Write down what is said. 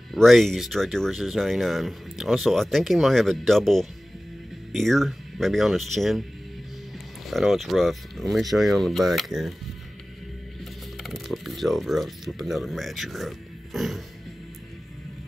Raised right there where it says 99. Also, I think he might have a double ear, maybe on his chin. I know it's rough. Let me show you on the back here. Let me flip these over. I'll flip another matcher up.